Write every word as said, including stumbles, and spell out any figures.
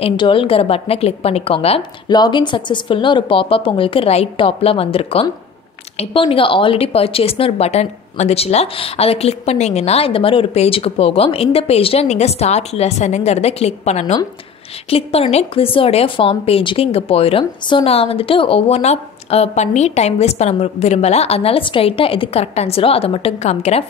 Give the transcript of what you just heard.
என்ரோல்ங்கிற பட்டனை கிளிக் பண்ணிக்கோங்க. லாகின் சக்ஸஸ்ஃபுல்னு ஒரு பாப்அப் உங்களுக்கு ரைட் டாப்பில் வந்திருக்கும். இப்போ நீங்கள் ஆல்ரெடி பர்ச்சேஸ்னு ஒரு பட்டன் வந்துச்சுல, அதை கிளிக் பண்ணிங்கன்னா இந்த மாதிரி ஒரு பேஜுக்கு போகும். இந்த பேஜில் நீங்கள் ஸ்டார்ட் லெசனுங்கிறத கிளிக் பண்ணணும். கிளிக் பண்ணோடனே குவிஸோடைய ஃபார்ம் பேஜுக்கு இங்கே போயிடும். ஸோ நான் வந்துட்டு ஒவ்வொன்றா பண்ணி டைம் வேஸ்ட் பண்ண விரும்பலை, அதனால ஸ்ட்ரைட்டாக எது கரெக்ட் ஆன்சரோ அதை மட்டும் காமிக்கிறேன்.